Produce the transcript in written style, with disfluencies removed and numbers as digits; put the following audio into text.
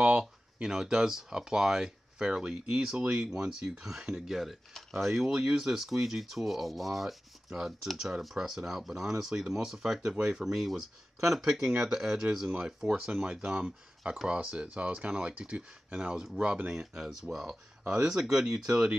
You know, it does apply fairly easily once you kind of get it. You will use this squeegee tool a lot to try to press it out, but honestly, the most effective way for me was kind of picking at the edges and like forcing my thumb across it. So I was kind of like, and I was rubbing it as well. This is a good utility.